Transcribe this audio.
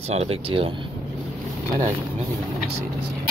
It's not a big deal. I might even, let me see this.